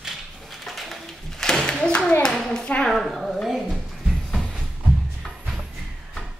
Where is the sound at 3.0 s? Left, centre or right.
Centre.